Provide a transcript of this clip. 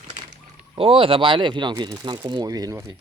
โอ้ย สบายเลยพี่น้องพี่ นั่งโคโมพี่ เห็นบ่พี่